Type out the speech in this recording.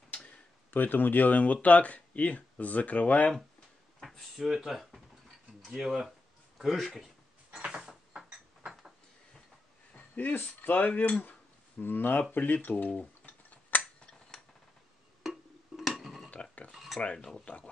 Поэтому делаем вот так и закрываем все это дело крышкой. И ставим на плиту. Так, правильно, вот так вот.